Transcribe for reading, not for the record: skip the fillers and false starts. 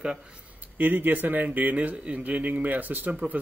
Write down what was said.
का। Irrigation and drainage engineering में assistant professor.